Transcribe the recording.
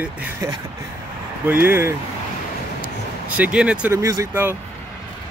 But yeah. Shit, getting into the music though.